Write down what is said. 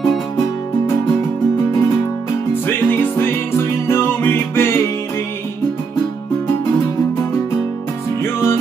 I'm saying these things so you know me, baby, so you.